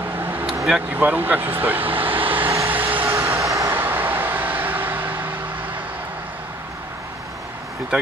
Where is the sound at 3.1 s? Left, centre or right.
Right.